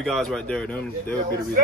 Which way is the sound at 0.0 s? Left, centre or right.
Centre.